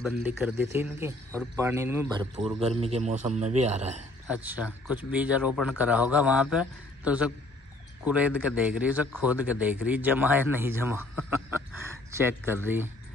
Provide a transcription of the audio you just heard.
बंदी कर दी थी इनकी, और पानी इनमें भरपूर गर्मी के मौसम में भी आ रहा है। अच्छा, कुछ बीजारोपण करा होगा वहाँ पे, तो उसे कुरेद के देख रही, उसे खोद के देख रही, जमा है नहीं जमा चेक कर रही।